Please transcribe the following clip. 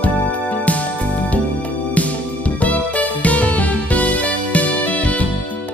(no speech)